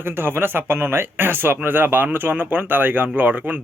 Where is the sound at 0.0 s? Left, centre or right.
Right.